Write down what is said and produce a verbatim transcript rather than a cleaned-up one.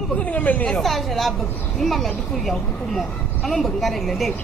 Ni nga mel nii yow. Nga changé laa bëgg. Ni ma mel du pour yow, du pour moom. Xam nga bëgg nga réglé, dégg.